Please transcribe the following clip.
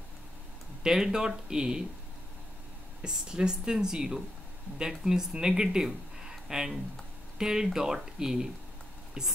Del dot A is less than 0, that means negative, and del dot A is